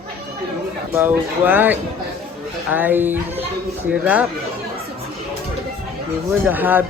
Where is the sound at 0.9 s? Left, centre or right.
Centre.